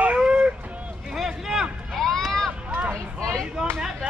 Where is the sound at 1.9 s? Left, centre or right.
Centre.